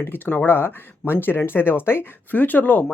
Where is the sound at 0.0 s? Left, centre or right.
Left.